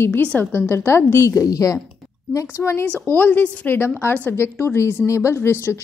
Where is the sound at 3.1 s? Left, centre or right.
Left.